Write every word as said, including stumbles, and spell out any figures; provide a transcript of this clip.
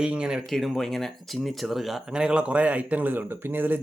ഇങ്ങനെ വെട്ടിയിടുമ്പോൾ ഇങ്ങനെ ചിന്നിച്ചെതറുക, അങ്ങനെയൊക്കെയുള്ള കുറേ ഐറ്റങ്ങൾ ഇതിലുണ്ട്. പിന്നെ ഇതിൽ.